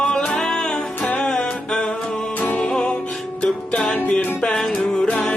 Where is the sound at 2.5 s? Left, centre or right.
Centre.